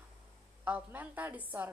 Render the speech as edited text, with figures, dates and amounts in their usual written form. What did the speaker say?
Of mental disorder.